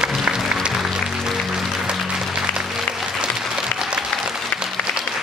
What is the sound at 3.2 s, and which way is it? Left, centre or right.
Applause, right.